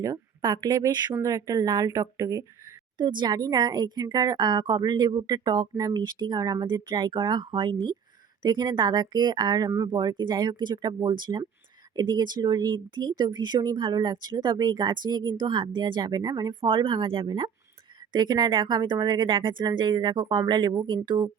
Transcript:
পাকলে বেশ সুন্দর একটা লাল টকটকে। তো জানি না এখানকার কমলা লেবুটা টক না মিষ্টি, কারণ আমাদের ট্রাই করা হয়নি। তো এখানে দাদাকে আর আমার বরকে যাই হোক কিছু একটা বলছিলাম। এদিকে ছিল ঋদ্ধি, তো ভীষণই ভালো লাগছিল। তবে এই গাছ নিয়ে কিন্তু হাত দেওয়া যাবে না, মানে ফল ভাঙা যাবে না। তো এখানে দেখো আমি তোমাদেরকে দেখাচ্ছিলাম যে এই দেখো কমলা লেবু, কিন্তু।